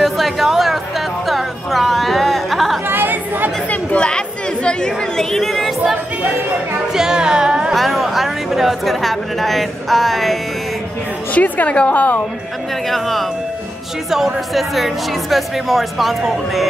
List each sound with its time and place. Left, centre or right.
0.0 s music: centre
2.9 s chatter: right
3.7 s chatter: centre
4.6 s a woman's voice: centre
6.9 s music: centre
7.7 s a woman's voice: centre
11.3 s a woman's voice: left
12.9 s a woman's voice: centre